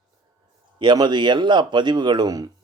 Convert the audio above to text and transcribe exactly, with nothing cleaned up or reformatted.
எமது எல்லா பதிவுகளும்.